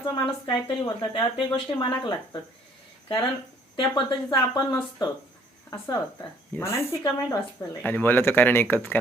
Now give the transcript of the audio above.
माणूस काहीतरी बोलतात तेव्हा ते गोष्टी मनाक लागतात, कारण त्या पद्धतीचा आपण नसतो असं होतं. मनान ती कमेंट वाचतले. आणि बोलायचं कारण एकच.